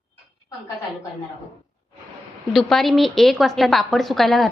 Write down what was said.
पंखा चालू करणार आहोत. दुपारी मी 1 वाजता पापड सुकायला घातले.